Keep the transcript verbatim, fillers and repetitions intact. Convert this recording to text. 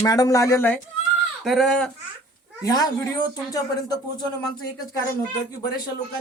मॅडमला आलेला आहे. तर अ, ह्या व्हिडिओ तुमच्यापर्यंत पोहोचवण्यामागचं एकच कारण होतं की बऱ्याचशा लोकांनी.